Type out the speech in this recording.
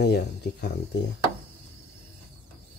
Ya diganti ya.